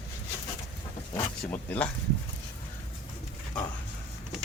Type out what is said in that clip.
Oh, simot nila. Ah.